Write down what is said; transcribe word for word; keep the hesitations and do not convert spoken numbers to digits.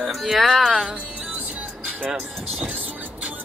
Yeah. Damn.